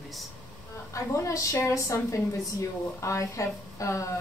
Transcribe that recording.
I want to share something with you. I have